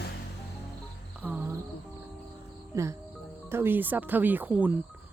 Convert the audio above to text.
นะ ทวีทรัพย์ทวีคูณ